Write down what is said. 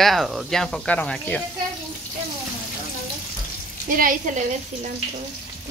Ya enfocaron aquí. Mira, Kevin, qué mojarrón, mira, ahí se le ve el cilantro.